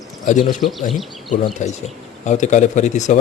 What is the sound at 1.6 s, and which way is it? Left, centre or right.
Speech, left.